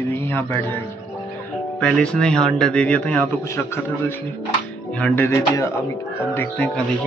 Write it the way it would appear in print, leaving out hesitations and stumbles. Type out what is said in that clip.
देखिए यहाँ बैठ जाएगी। पहले इसने यहाँ अंडा दे दिया था, यहाँ पे कुछ रखा था तो इसलिए यहाँ अंडे दे दिया। अब देखते हैं कहाँ। देखिए।